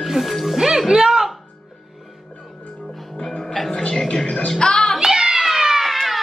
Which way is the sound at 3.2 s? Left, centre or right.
Centre.